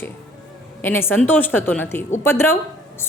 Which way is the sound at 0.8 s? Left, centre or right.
Centre.